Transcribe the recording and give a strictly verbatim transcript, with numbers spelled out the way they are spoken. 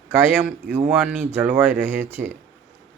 કાયમ યુવાની જળવાઈ રહે છે.